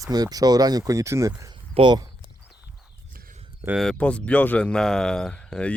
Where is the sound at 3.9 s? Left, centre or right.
Left.